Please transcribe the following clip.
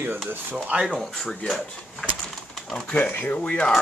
This so I don't forget. Okay, here we are.